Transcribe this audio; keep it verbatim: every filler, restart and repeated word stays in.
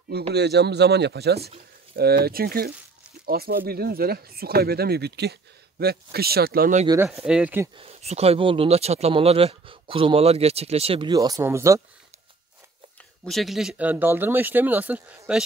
Uygulayacağımız zaman yapacağız. E, çünkü asma bildiğiniz üzere su kaybeden bir bitki ve kış şartlarına göre eğer ki su kaybı olduğunda çatlamalar ve kurumalar gerçekleşebiliyor asmamızda. Bu şekilde yani daldırma işlemi nasıl? Ben